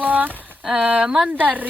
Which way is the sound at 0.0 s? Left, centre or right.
Right.